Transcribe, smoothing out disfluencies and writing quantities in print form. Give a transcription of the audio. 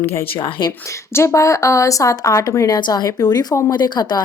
घ्यायची आहे. जे बाळ 7-8 महिन्याचं आहे, प्युरी फॉर्ममध्ये खातं.